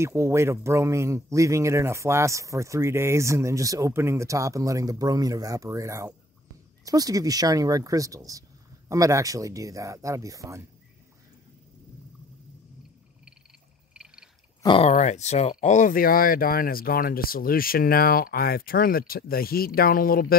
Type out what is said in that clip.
Equal weight of bromine, leaving it in a flask for 3 days, and then just opening the top and letting the bromine evaporate out. It's supposed to give you shiny red crystals. I might actually do that. That'd be fun. All right, so all of the iodine has gone into solution now. I've turned the heat down a little bit.